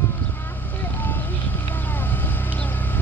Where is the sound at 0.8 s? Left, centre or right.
Left.